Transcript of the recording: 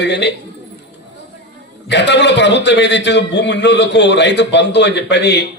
కానీ గతంలో ప్రభుత్వం ఏదైతే భూమి ఉన్నోళ్లకు రైతు బంధు అని చెప్పని.